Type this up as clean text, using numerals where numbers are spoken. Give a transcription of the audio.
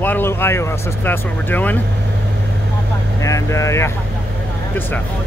Waterloo, Iowa, so that's what we're doing. And yeah, good stuff.